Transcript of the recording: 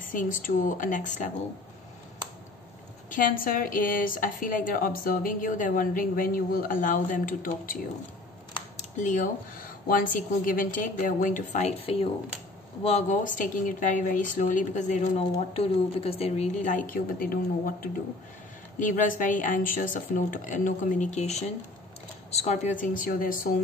things to a next level. Cancer is, I feel like they're observing you. They're wondering when you will allow them to talk to you. Leo wants equal give and take. They're going to fight for you. Virgo is taking it very, very slowly because they don't know what to do, because they really like you, but they don't know what to do. Libra is very anxious of no communication. Scorpio thinks you're their soulmate.